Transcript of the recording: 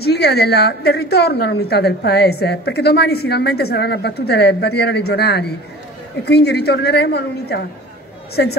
Vigilia del ritorno all'unità del Paese, perché domani finalmente saranno abbattute le barriere regionali e quindi ritorneremo all'unità, senza